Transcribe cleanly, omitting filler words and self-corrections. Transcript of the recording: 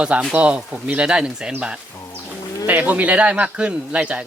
3ก็ผมมีรายได้100,000 บาท แต่พอมีรายได้มากขึ้นรายจ่าย